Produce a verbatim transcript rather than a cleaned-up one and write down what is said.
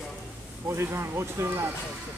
Hold his arm, watch to the left.